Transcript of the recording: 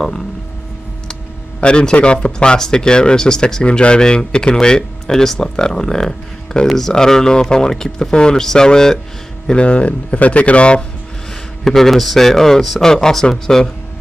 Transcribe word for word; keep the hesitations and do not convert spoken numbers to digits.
Um, I didn't take off the plastic yet, where it says texting and driving. It can wait. I just left that on there because I don't know if I want to keep the phone or sell it, you know, and if I take it off, people are gonna say, oh, it's oh, awesome. So.